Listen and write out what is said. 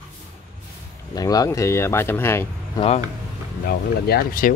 Đèn lớn thì 320. Đó, đồ nó lên giá chút xíu.